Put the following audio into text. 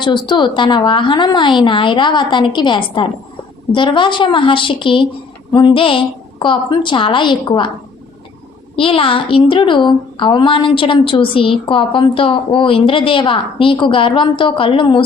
చూస్తూ తన వాహనం అయిన ఐరావతానికి వేస్తాడు. దుర్వాస మహర్షికి ముందే కోపం చాలా ఎక్కువ. ఇలా ఇంద్రుడు అవమానించడం చూసి కోపంతో, ఓ ఇంద్రదేవా, నీకు గర్వంతో కళ్ళు